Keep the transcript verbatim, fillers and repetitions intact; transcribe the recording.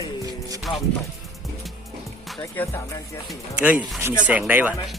รอบตก ใช้เกียร์สามแทนเกียร์สี่ เฮ้ย มีแสงได้วะ